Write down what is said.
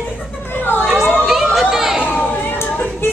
There's a bean today.